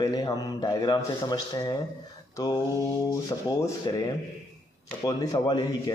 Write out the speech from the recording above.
पहले हम डायग्राम से समझते हैं। तो सपोज़ करें, सपोज नहीं, सवाल यही कह।